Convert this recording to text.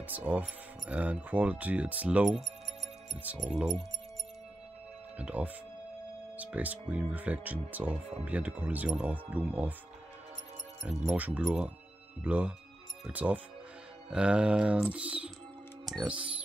It's off, and quality, it's low. It's all low and off. Space screen reflection, it's off. Ambiente collision off, bloom off, and motion blur, it's off. And yes.